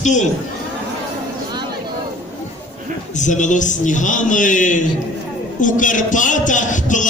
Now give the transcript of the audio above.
Замело снігами у Карпатах.